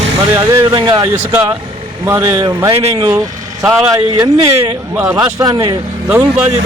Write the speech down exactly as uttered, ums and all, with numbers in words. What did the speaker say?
మరి అదేవిధంగా ఇసుక, మరి మైనింగు, సారా, ఇవన్నీ మా రాష్ట్రాన్ని దగులుబాజీ.